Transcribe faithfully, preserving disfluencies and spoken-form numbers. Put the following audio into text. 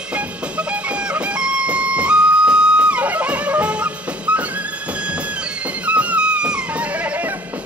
(no speech)